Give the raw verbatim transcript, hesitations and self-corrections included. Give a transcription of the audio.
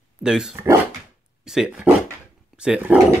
Deuce. Sit. Sit.